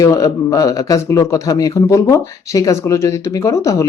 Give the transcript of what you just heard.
কাজগুলোর কথা আমি এখন বলবো, সেই কাজগুলো যদি তুমি করো তাহলে।